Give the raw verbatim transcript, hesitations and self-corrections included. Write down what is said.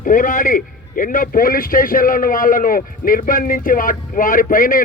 పోరాడి ఎన్నో పోలీస్ స్టేషన్లను వాళ్ళను నిర్బంధించి వారిపైన.